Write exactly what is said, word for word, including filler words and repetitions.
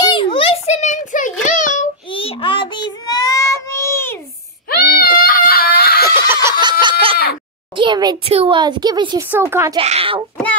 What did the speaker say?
Ain't listening to you. Eat all these movies. Give it to us. Give us your soul contract. Ow. No.